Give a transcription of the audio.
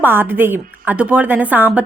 ബാധ്യതയും അതുപോലെ തന്നെ സാമ്പത്തിക.